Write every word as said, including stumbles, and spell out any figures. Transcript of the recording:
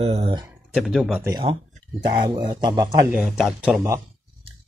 تبدو بطيئة نتاع طبقة تاع التربة.